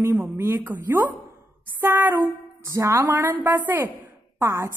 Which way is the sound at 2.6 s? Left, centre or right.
Right.